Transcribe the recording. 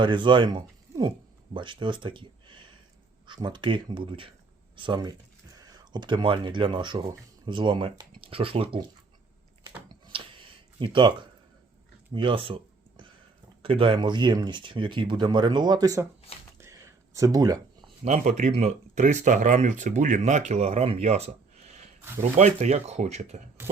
Нарізаємо, ну, бачите, ось такі шматки будуть самі оптимальні для нашого з вами шашлику. І так, м'ясо кидаємо в ємність, в якій буде маринуватися. Цибуля. Нам потрібно 300 грамів цибулі на кілограм м'яса. Рубайте як хочете.